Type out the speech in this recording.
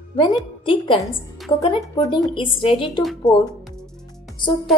When it thickens, coconut pudding is ready to pour. So